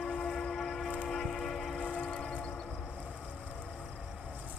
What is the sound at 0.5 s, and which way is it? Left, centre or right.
Train, centre.